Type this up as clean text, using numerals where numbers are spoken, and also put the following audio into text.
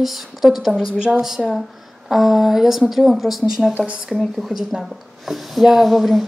Кто-то там разбежался, а я смотрю, он просто начинает так со скамейки уходить на бок. Я вовремя.